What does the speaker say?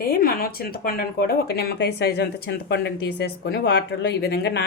మనం చింతపండును కూడా ఒక నిమ్మకాయ సైజ్ అంత చింతపండుని తీసేసుకొని వాటర్లో ఈ విధంగా.